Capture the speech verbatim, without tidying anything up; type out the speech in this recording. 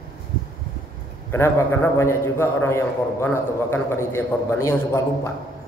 Kenapa? Karena banyak juga orang yang korban atau bahkan panitia korban yang suka lupa.